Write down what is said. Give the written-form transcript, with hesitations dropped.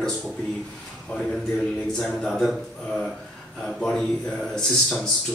Endoscopy, or even they will examine the other body systems to.